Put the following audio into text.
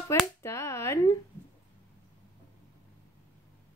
Well done.